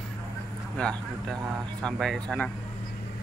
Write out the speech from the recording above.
Nah, udah sampai sana.